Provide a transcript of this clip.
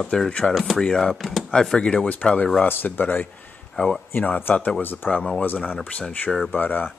Up there to try to free it up. I figured it was probably rusted, but I thought that was the problem. I wasn't 100% sure, but.